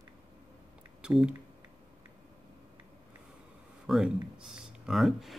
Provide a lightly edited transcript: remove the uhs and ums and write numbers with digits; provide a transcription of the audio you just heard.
To friends. All right.